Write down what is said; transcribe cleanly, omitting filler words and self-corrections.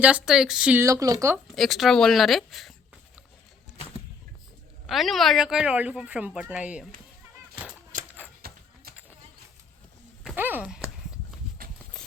जास्त एक शिल्लक लोक एक्स्ट्रा बोलणारे आणि माझ्याकडे लॉलीपॉप संपत नाही.